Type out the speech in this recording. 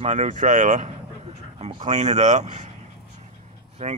My new trailer. I'm gonna clean it up.